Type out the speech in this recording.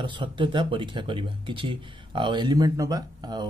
ସତ୍ୟତା ପରୀକ୍ଷା କରିବା। କିଛି ଆଉ ଏଲିମେଣ୍ଟ ନେବା ଆଉ।